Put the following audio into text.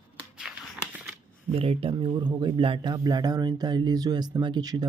Beretta mur हो गई, Blatta orientalis जो अस्थमा की।